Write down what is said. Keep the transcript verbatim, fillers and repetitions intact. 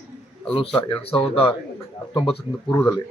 ಅಲ್ಲೂ ಸಹ ಎರಡು ಸಾವಿರದ ಹತ್ತೊಂಬತ್ತರಿಂದ ಪೂರ್ವದಲ್ಲಿ.